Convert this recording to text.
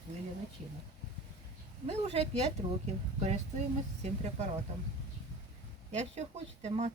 Личинок. Ми вже 5 років користуємось цим препаратом. Якщо хочете мати